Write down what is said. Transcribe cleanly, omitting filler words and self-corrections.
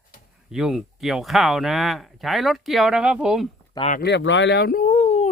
ยุ่งเกี่ยวข้าวนะ ใช้รถเกี่ยวนะครับผม ตากเรียบร้อยแล้วนู่น